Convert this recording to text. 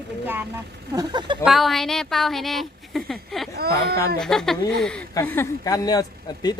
เป็นจานนะ เป่าให้แน่เป่าให้แน่ ถามกันแบบนั้นบ่มีกันแนวติด